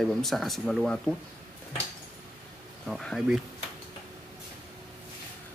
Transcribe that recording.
Bấm xả Shimano Altus. Đó, hai bên.